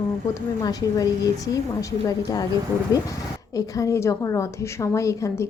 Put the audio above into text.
প্রথমে মাসির বাড়ি গিয়েছি, মাসির বাড়িটা আগে পড়বে। এখানে যখন রথের সময় এখান থেকে।